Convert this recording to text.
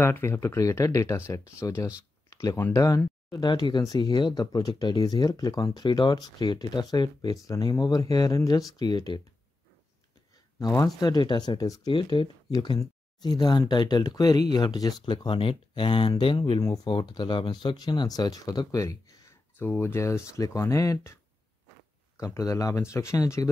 That we have to create a data set. So just click on done. After that you can see here the project ID is here. Click on three dots, create data set, paste the name over here and just create it. Now once the data set is created, you can see the untitled query. You have to just click on it and then we'll move forward to the lab instruction and search for the query. So just click on it, come to the lab instruction and check the